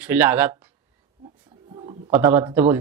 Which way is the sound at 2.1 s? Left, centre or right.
Centre.